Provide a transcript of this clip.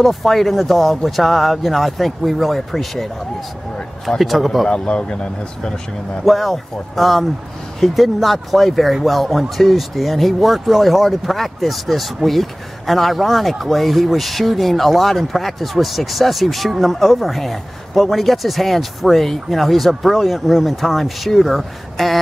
Little fight in the dog, which I think we really appreciate, obviously. Right. Talk about Logan and his finishing in that fourth quarter. He did not play very well on Tuesday, and he worked really hard at practice this week. And ironically, he was shooting a lot in practice with success. He was shooting them overhand. But when he gets his hands free, you know, he's a brilliant room and time shooter.